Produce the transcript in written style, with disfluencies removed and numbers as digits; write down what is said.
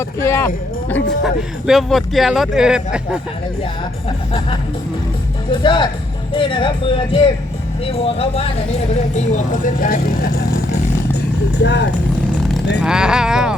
ดเกียร์ ลืมปลดเกียร์รถอืด อะไรอย่าง สุดยอดนี่นะครับมืออาชีพตีหัวเข้าบ้านอันนี้เขาเรียกตีหัวเข้าเส้นชัย สุดยอด อ้าว